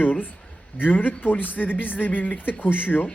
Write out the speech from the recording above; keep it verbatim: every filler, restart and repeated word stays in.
Gümrük polisleri bizle birlikte koşuyor.